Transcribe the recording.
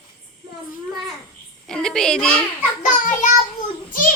എന്താ പേര്?